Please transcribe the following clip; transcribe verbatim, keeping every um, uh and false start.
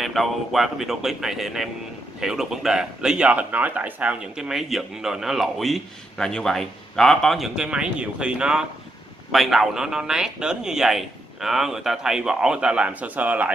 Em đâu qua cái video clip này thì anh em hiểu được vấn đề. Lý do Hình nói tại sao những cái máy dựng rồi nó lỗi là như vậy. Đó, có những cái máy nhiều khi nó ban đầu nó nó nát đến như vậy đó, người ta thay vỏ, người ta làm sơ sơ lại.